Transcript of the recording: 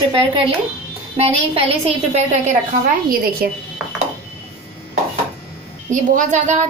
Prepare कर लें। मैंने पहले से ही प्रिपेयर करके रखा हुआ है। ये देखिए, ये बहुत ज़्यादा।